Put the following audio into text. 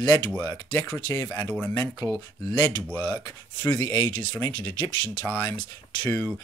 Leadwork, decorative and ornamental leadwork through the ages from ancient Egyptian times to